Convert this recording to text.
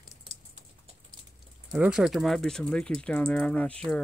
It looks like there might be some leakage down there, I'm not sure.